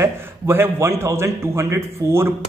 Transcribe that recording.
वह है 1204।